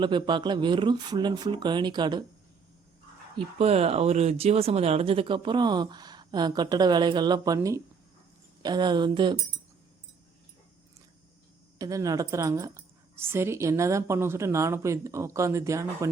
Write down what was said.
போய் பார்க்கலாம். வெறும் full and full கழனிக்காடு. இப்போ அவர் ஜீவசமாதி அடைஞ்சதுக்கப்புறம் கட்டட வேலைகள்லாம் பண்ணி அதாவது வந்து எதை நடத்துகிறாங்க. சரி, என்ன தான் பண்ணுவோம் சொல்லிட்டு நானும் போய் உட்காந்து தியானம் பண்ணி.